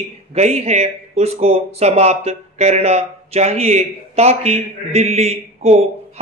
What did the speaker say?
गई है उसको समाप्त करना चाहिए ताकि दिल्ली को।